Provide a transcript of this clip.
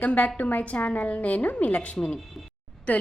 Welcome back to my channel. నేను మీ లక్ష్మిని.